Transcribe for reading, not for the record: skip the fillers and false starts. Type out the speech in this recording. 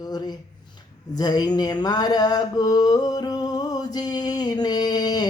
રે. જઈને મારા ગુરુજીને.